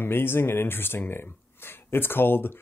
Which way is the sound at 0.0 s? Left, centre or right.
Left.